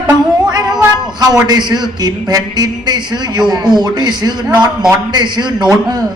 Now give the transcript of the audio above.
บ่ฮู้ ไอ้ธวัช ข้าวได้ซื้อกิ๋น แผ่นดินได้ซื้ออยู่ อู่ได้ซื้อนอน หมอนได้ซื้อหนุน เออ